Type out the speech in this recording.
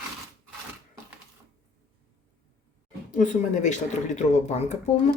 Ось у мене вийшла 3-літрова банка повна.